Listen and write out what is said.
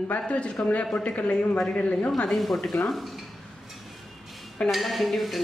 வறுத்து வச்சுருக்கோம் இல்லையா பொட்டுக்கடலையும் வறுகடலையும், அதையும் போட்டுக்கலாம். இப்போ நல்லா கிண்டி விட்டுருங்க.